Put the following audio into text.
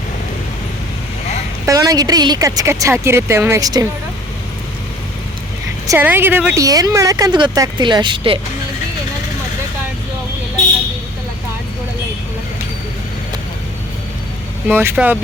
ತಗೊಂಡೋಗಿಟ್ರೆ ಇಲ್ಲಿ ಕಚ್ ಕಚ್ ಹಾಕಿರುತ್ತೆ next time. ಚೆನ್ನಾಗಿದೆ, but ಏನು ಮಾಡೋಕ್ಕಂತ ಗೊತ್ತಾಗ್ತಿಲ್ಲ ಅಷ್ಟೇ. ಮೇ ಬಿ ಏನಾದರೂ ಮದುವೆ ಕಾರ್ಡ್ಸು ಅವು ಎಲ್ಲ ಏನಾದರೂ ಇರುತ್ತಲ್ಲ, ಕಾರ್ಡ್ಸ್ಗಳೆಲ್ಲ ಇಟ್ಕೊಳ್ಳೋಕೆ ಅನ್ಸುತ್ತೆ. Most probably.